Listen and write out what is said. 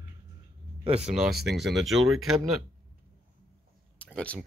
There's some nice things in the jewellery cabinet. Got some